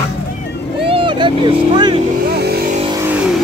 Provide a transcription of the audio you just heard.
Ooh, that bitch screaming, boy.